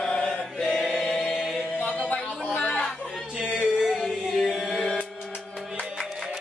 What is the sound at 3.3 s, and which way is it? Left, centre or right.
Yodeling, right.